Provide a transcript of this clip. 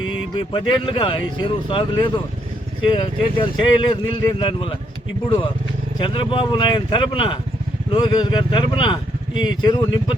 ఈ 10 ఏళ్ళుగా ఈ చెరువు సాగు లేదు, సేద్యాలు చేయలేదు, నీళ్ళు లేని దానివల్ల. ఇప్పుడు చంద్రబాబు నాయుడు తరపున, లోకేష్ గారి తరపున ఈ చెరువు.